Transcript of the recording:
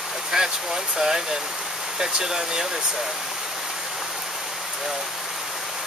Attach one side and catch it on the other side. Well,